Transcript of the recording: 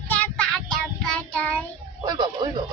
ওই বাবা, ওই বাবা।